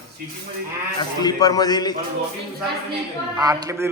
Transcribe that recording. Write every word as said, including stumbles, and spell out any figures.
આ સ્લીપરમાં જેલી આટલી બધી.